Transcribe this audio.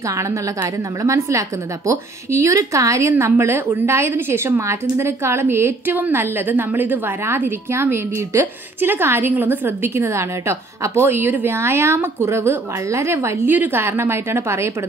ആണെന്നുള്ള കാര്യം നമ്മൾ മനസ്സിലാക്കുന്നത്. അപ്പോൾ ഈ ഒരു കാര്യം നമ്മൾ ഉണ്ടായതിനു ശേഷം മാറ്റുന്നതിനേക്കാളും ഏറ്റവും നല്ലത് നമ്മളിത് വരാതിരിക്കാൻ വേണ്ടിയിട്ട് ചില കാര്യങ്ങളൊന്ന് ശ്രദ്ധിക്കുന്നതാണ് കേട്ടോ. അപ്പോൾ ഈ ഒരു വ്യായാമക്കുറവ് വളരെ വലിയൊരു കാരണമായിട്ടാണ് പറയപ്പെടുന്നത്.